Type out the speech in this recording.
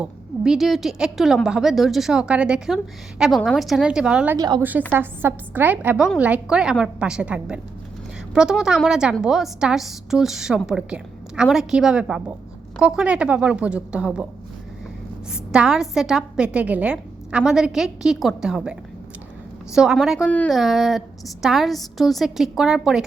ভিডিওটি একটু লম্বা হবে, ধৈর্য সহকারে দেখুন এবং আমার চ্যানেলটি ভালো লাগলে অবশ্যই সাবস্ক্রাইব এবং লাইক করে আমার পাশে থাকবেন। প্রথমত আমরা জানবো স্টার্স টুলস সম্পর্কে, আমরা কিভাবে পাবো, কখন এটা পাবার উপযুক্ত হব, star set up পেতে গেলে আমাদেরকে কি করতে হবে। সো আমরা এখন স্টার টুলসে ক্লিক করার পর।